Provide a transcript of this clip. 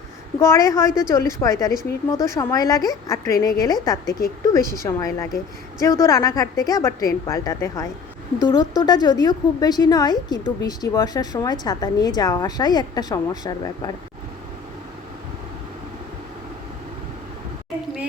গড়ে হয়তো 40-45 মিনিট মতো সময় লাগে, আর ট্রেনে গেলে তার থেকে একটু বেশি সময় লাগে, যেহেতু রানাঘাট থেকে আবার ট্রেন পাল্টাতে হয়। দূরত্বটা যদিও খুব বেশি নয়, কিন্তু বৃষ্টি বর্ষার সময় ছাতা নিয়ে যাওয়া আসাই একটা সমস্যার ব্যাপার। মেয়ে।